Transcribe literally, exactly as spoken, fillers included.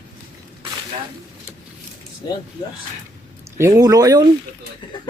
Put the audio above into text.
Yan, yes. Yung ulo ayun.